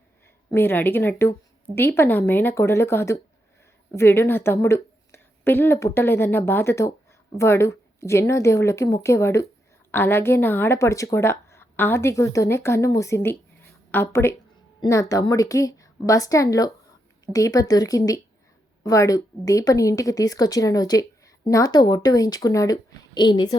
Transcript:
మీరు అడిగినట్టు దీప నా మేనకోడలు కాదు, వీడు నా తమ్ముడు. పిల్లలు పుట్టలేదన్న బాధతో వాడు ఎన్నో దేవుళ్ళకి మొక్కేవాడు. అలాగే నా ఆడపడుచు కూడా ఆ దిగులతోనే కన్ను మూసింది. అప్పుడే నా తమ్ముడికి బస్టాండ్లో దీప దొరికింది. వాడు దీపని ఇంటికి తీసుకొచ్చిన రోజే నాతో ఒట్టు వేయించుకున్నాడు. ఈ నిజం.